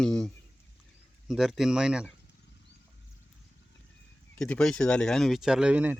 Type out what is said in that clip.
दर 3 महिन्याला किती पैसे झाले काय नाही विचारलं बी नाही.